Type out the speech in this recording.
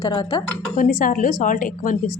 తర్వాత కొన్నిసార్లు సాల్ట్ ఎక్కువ అనిపిస్తుంది.